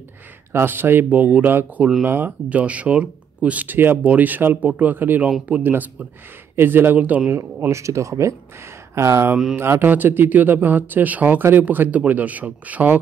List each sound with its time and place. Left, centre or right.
0.5 s a man's voice: right
1.2 s speech: right
2.0 s a man's voice: right
2.5 s speech: right
3.6 s a man's voice: right
6.5 s a man's voice: right
7.7 s a man's voice: right